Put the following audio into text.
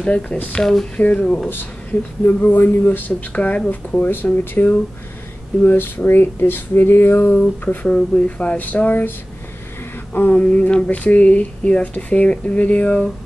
Like this. So here are the rules. Number 1, you must subscribe, of course. Number 2, you must rate this video, preferably 5 stars. Number 3, you have to favorite the video.